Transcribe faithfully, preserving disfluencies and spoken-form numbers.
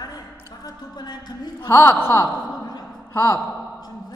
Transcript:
Faqat to'palang qilmay. Hop, hop. Hop.